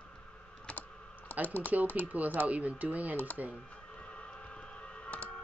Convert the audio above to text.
I can kill people without even doing anything.